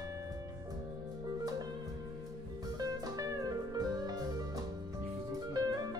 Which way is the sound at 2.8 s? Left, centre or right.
Centre.